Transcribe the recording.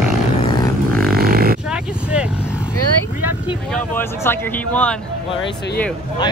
Track is sick. Really? We have to keep go, boys. Looks like you're heat one. What race are you?